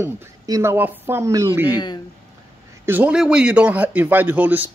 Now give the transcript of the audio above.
In our family. Amen. It's only when you don't invite the Holy Spirit.